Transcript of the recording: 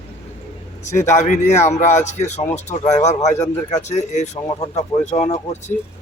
সেই দাবি নিয়ে আমরা আজকে সমস্ত ড্রাইভার ভাইজানদের কাছে এই সংগঠনটা পরিচালনা করছি।